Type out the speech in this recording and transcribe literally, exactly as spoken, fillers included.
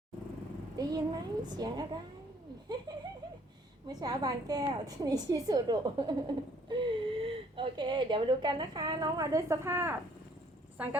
ได้ยินไหมเสียงอะไร เมื่อเช้าบางแก้วที่นี่ชิสุดุ โอเค เดี๋ยวมาดูกันนะคะ น้องมาด้วยสภาพ สังก